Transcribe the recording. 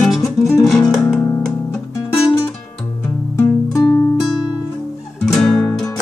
(no speech)